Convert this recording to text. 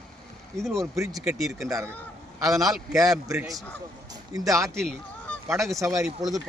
இதில் ஒரு பிரிட்ஜ் கட்டியிருக்கின்றார்கள். அதனால் கேம்பிரிட்ஜ். இந்த ஆற்றில் படகு சவாரி இப்பொழுது.